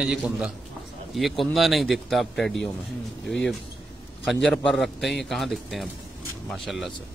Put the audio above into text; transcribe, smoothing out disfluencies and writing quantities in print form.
जी कुंदा, ये कुंदा नहीं दिखता अब टैडियों में, जो ये खंजर पर रखते हैं ये कहाँ दिखते हैं अब माशाल्लाह से।